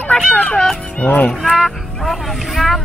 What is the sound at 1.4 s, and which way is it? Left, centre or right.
Vehicle, centre.